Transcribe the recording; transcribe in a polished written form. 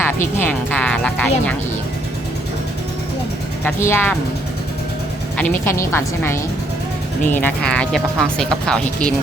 ค่ะพริกแห้งค่ะแล้วก็อีกอย่างอีก กระเทียม อันนี้มีแค่นี้ก่อนใช่ไหม นี่นะคะเดี๋ยวประคองเสกกับข้าวให้กิน